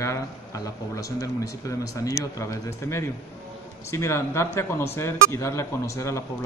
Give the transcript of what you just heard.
A la población del municipio de Manzanillo a través de este medio. Sí, mira, darte a conocer y darle a conocer a la población.